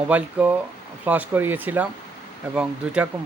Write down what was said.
মোবাইলকেও flush করিয়েছিলাম এবং দুইটা।